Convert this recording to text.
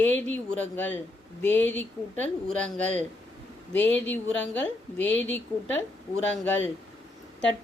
வேதி உரங்கள், வேதி கூட்டல் உரங்கள், வேதி உரங்கள், வேதி கூட்டல் உரங்கள்.